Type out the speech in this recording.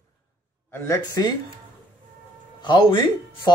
And let's see how we solve.